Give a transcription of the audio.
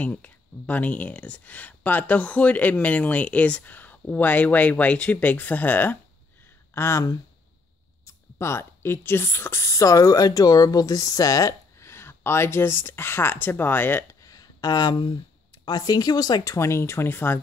Pink bunny ears. But the hood, admittingly, is way, way, way too big for her. But it just looks so adorable, this set. I just had to buy it. I think it was like $20, $25.